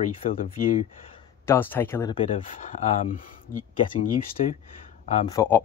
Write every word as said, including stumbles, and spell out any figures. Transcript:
Field of view does take a little bit of um, getting used to um, for